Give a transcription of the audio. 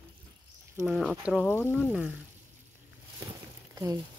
Mga otrohono na. Kay.